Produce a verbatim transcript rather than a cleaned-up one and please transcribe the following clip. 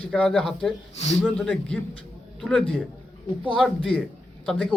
শিক্ষাদের হাতে বিভিন্ন ধরনের গিফট তুলে দিয়ে, উপহার দিয়ে তাদেরকে।